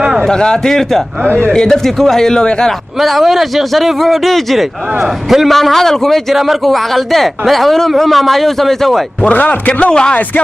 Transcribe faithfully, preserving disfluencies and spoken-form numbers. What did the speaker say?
Takhaatiirta iyo dadkii ku waxyeeloobay qarax. Madaxweyne Sheekh Shariif wuxuu dhihi jiray hilmaan hadal kuma jira markuu wax qaldee. Madaxweynuhu muxuu maahmaahyo u samaysan waay? War qaladka dhan waxaa iska.